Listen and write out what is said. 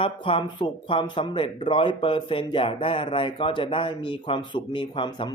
ความสุขความสำเร็จ100%อยากได้อะไรก็จะได้มีความสุขมีความสำ